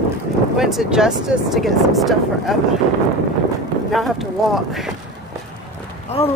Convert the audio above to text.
Went to Justice to get some stuff for Eva. Now I have to walk all the